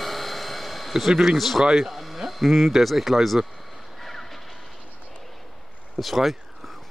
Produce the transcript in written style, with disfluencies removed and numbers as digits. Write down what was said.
Ist übrigens frei. Hm, der ist echt leise. Ist frei.